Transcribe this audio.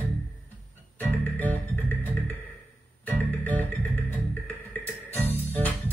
(no speech)